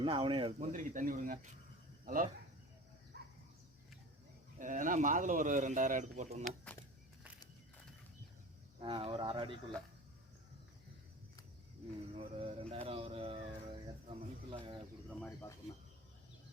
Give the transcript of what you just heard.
அவனே எடுத்து. முந்திரிக்கு தண்ணி விடுங்க. ஹலோ, ஏன்னா மாதுளை ஒரு 2000 எடுத்து போட்டோம்னா ஒரு அரை அடிக்குள்ளே ஒரு 2000 ஒரு 8:30 மணிக்குள்ளே கொடுக்குற மாதிரி பார்த்தோம்னா.